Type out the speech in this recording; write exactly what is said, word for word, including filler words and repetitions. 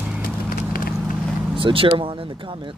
So cheer them on in the comments.